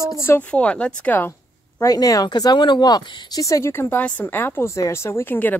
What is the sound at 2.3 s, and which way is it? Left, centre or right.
Speech, left.